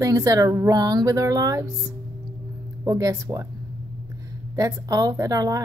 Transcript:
Things that are wrong with our lives. Well, guess what? That's all that our